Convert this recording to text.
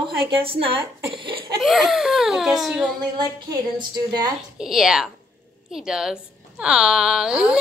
I guess not. I guess you only let Kaydence do that. Yeah, he does. Aww.